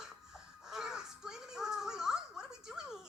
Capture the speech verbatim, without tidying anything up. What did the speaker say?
Care to explain to me what's going on? What are we doing here?